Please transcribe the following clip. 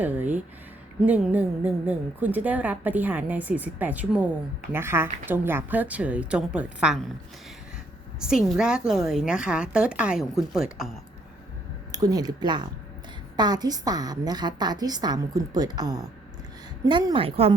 ย 1111 คุณจะได้รับปาฏิหาริย์ใน 48 ชั่วโมงนะคะ จงอย่าเพิกเฉย จงเปิดฟัง สิ่งแรกเลยนะคะ Third Eye ของคุณเปิดออก คุณเห็นหรือเปล่า ตาที่ 3 นะคะ ตาที่ 3 ของคุณเปิดออก นั่นหมายความ